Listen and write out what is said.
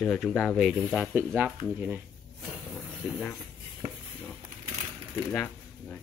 Bây giờ chúng ta về chúng ta tự ráp như thế này. Đó, tự ráp. Đó, tự ráp. Đấy.